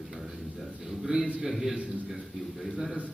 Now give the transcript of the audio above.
Організація, Українська Гельсінська спілка. І зараз.